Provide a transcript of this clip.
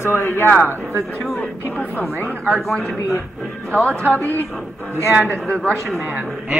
So yeah, the two people filming are going to be Teletubby and the Russian man.